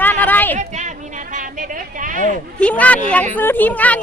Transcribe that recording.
งานอะไร จ้ามีนาทานได้เด้อจ้า ทีมงานอหยังซื้อทีมงาน